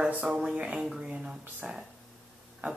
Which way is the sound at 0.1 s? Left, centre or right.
Right.